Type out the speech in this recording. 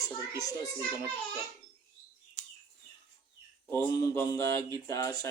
Krishna Shri. Om Ganga Gita.